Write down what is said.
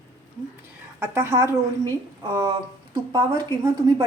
आता हा रोल मी तुपावर किंवा तुम्ही